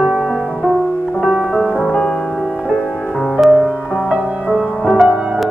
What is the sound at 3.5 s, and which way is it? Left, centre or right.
Music, centre.